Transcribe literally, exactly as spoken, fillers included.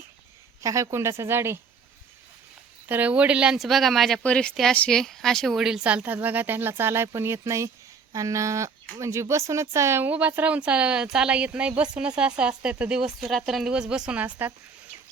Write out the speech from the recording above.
ह्या हळकुंडाचं झाड आहे. तर वडिलांची बघा माझ्या परिस्थिती अशी आहे, असे वडील चालतात बघा, त्यांना चालाय पण येत नाही आणि म्हणजे बसूनच चा- उभाच राहून चा चाला येत नाही, बसूनच असं असतं. तर दिवस रात्रंदिवस बसून असतात.